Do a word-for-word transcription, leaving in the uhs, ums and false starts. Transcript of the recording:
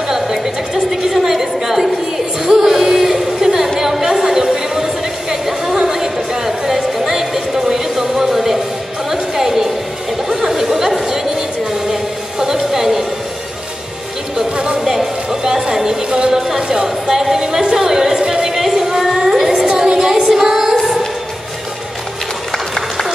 だったらめちゃくちゃ素敵じゃないですか。素敵。そう。普段ね、お母さんに贈り物する機会って母の日とかくらいしかないって人もいると思うので、この機会に、えっと、母の日ごがつじゅうににちなので、この機会にギフト頼んでお母さんに日頃の感謝を伝えてみましょう。よろしくお願いします。よろしくお願いします。